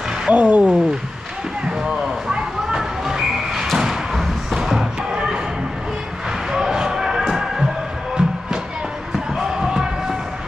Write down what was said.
Oh.